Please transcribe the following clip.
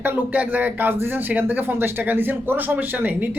একটা লোককে এক জায়গায় কাজ দিয়েছেন, সেখান থেকে 50 টাকা নিয়েছেন, কোনো সমস্যা নেই, নিতে।